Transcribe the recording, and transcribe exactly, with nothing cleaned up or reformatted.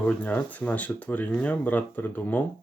Дня, це наше творіння, брат придумав.